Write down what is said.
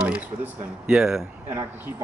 For this thing. Yeah. And I can keep.